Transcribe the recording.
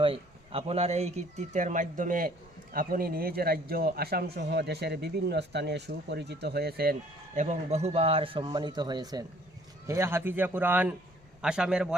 আপনার এই কৃতিত্বের মাধ্যমে আপনি নিজ রাজ্য আসাম সহ দেশের বিভিন্ন স্থানে সুপরিচিত হয়েছেন এবং বহুবার সম্মানিত হয়েছেন। হে হাফিজে কুরআন, আসামের।